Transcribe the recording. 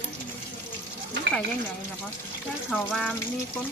มันไปยังไงล่ะบ่ถ้าเขาว่ามีคน